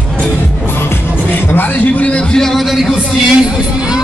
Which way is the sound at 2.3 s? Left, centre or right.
Centre.